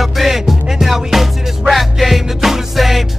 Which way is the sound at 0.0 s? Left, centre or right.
Centre.